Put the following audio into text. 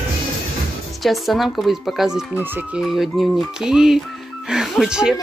Сейчас Санамка будет показывать мне всякие ее дневники, учебники.